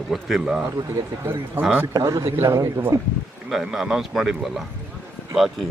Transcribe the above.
ಗೊತ್ತಿಲ್ಲ. ಅವ್ರಿಗೂ ಟಿಕೆಟ್ ಸಿಕ್ಕಿಲ್ಲ. ಹಾ? ಅವ್ರಿಗೂ ಸಿಕ್ಕಿಲ್ಲ. ಇನ್ನ ಅನೌನ್ಸ್ ಮಾಡಿಲ್ವಲ್ಲ ಬಾಕಿ.